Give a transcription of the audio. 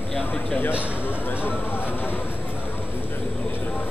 Ja, bitte.